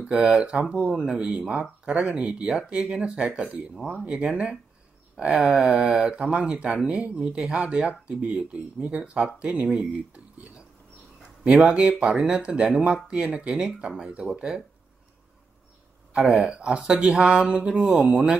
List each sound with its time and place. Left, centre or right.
0.0 s speech: centre
4.0 s speech: centre
10.3 s a sound: right
11.4 s speech: centre
16.1 s speech: centre